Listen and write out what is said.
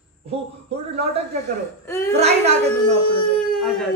वो नाटक चेक करो, फ्राई ला के दूंगा आपको। अच्छा।